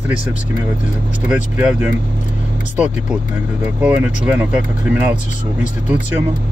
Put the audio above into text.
3 Srpski Miletić, dakle, što već prijavljujem stoti put negde, dakle, ovo je nečuveno kakva kriminalci su u institucijama.